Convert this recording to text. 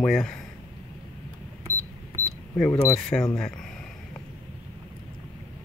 Where would I have found that?